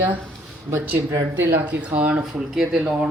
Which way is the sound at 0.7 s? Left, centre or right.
Right.